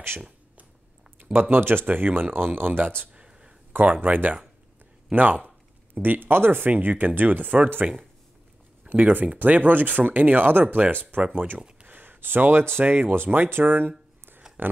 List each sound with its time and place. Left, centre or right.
1.2 s speech: right
3.3 s a sound: right
3.8 s speech: right
5.9 s speech: right
6.7 s speech: right
8.9 s speech: right
12.8 s speech: right
13.7 s a sound: right